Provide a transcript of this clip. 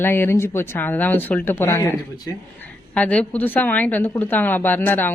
எல்லாம் எரிஞ்சு போச்சான். அதை தான் வந்து சொல்லிட்டு போகிறாங்க. அது புதுசாக வாங்கிட்டு வந்து கொடுத்தாங்களா பர்னர்.